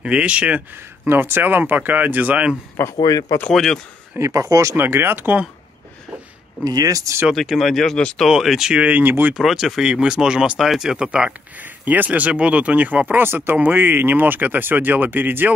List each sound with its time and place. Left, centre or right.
0.0 s speech: centre
1.0 s speech: right
3.1 s speech: left
3.5 s speech: centre
4.2 s speech: right
4.7 s speech: right
6.6 s speech: right
7.4 s speech: centre
8.3 s speech: centre
8.8 s speech: right
9.3 s speech: centre
11.6 s speech: right